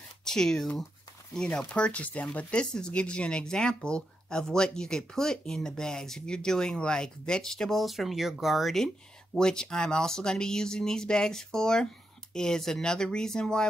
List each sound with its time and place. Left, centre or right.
0.2 s speech: centre
1.7 s speech: left; by 7.8 s centre
7.8 s speech: centre
9.4 s speech: centre